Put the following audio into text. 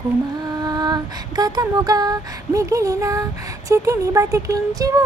గతముగా మిగిలిన చితిని బతికించి.